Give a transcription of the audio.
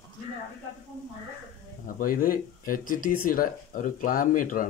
അപ്പോൾ ഇത് HTCയുടെ ഒരു ക്ലാമ്പ് മീറ്ററാണ്.